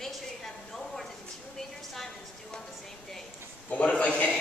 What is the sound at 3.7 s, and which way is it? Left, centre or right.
Speech, left.